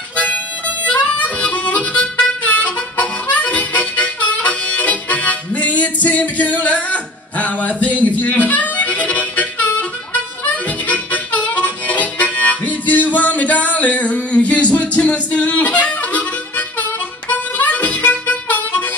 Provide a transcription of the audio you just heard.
Me, it seems peculiar how I think of you. If you want me, darling, here's what you must do.